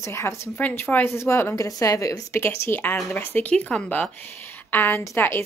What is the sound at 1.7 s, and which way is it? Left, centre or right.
Speech, left.